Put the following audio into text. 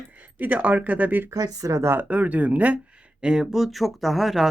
Bir de arkada birkaç sıra daha ördüğümde bu çok daha rahat.